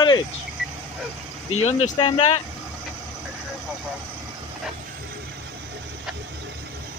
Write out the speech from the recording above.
Footage. Do you understand that?